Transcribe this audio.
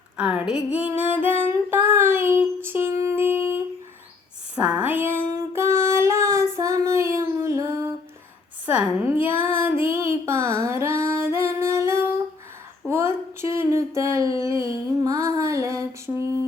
అడిగినదంతా ఇచ్చింది. సాయంకాల సమయములో సంధ్యాదీపారాధనలో వచ్చును తల్లి మహాలక్ష్మి.